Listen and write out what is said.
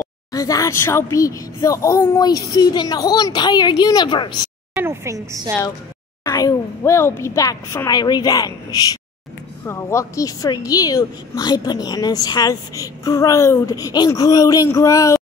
That shall be the only food in the whole entire universe. I don't think so. I will be back for my revenge. Well, lucky for you, my bananas have growed and growed and growed.